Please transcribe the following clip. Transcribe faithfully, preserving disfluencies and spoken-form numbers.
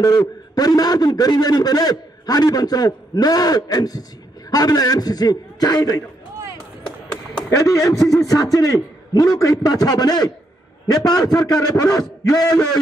परिमार्जन गरिँदैन भने हामी भन्छौँ नो एमसिसी, हामीलाई एमसिसी चाहिँदैन। यदि एमसिसी साँच्चै नै मुलुकको हितमा छ भने नेपाल सरकारले भनोस् यो यो।